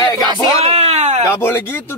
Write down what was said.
Gak boleh. Gak boleh gitu.